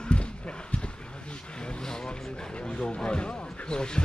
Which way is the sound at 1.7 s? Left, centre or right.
Centre.